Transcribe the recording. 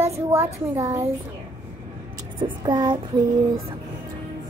Guys who watch me, guys, subscribe, please.